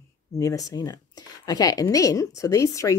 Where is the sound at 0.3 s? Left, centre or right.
Left.